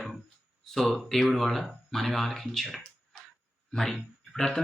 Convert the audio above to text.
So దేవుడు వాళ్ళ మనవి ఆలకించాడు. మరి ఇప్పుడు అర్థం.